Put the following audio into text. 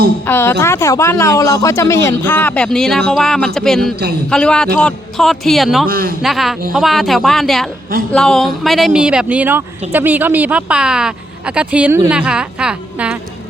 ถ้าแถวบ้านเราเราก็จะไม่เห็นภาพแบบนี้นะ เพราะว่ามันจะเป็นเขาเรียกว่าทอดเทียนเนาะนะคะ เพราะว่าแถวบ้านเนี่ยเราไม่ได้มีแบบนี้เนาะจะมีก็มีผ้าป่ากฐินนะคะค่ะนะ